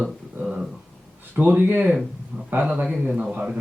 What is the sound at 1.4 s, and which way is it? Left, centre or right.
Speech, right.